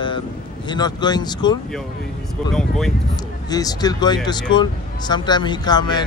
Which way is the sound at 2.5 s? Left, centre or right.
Centre.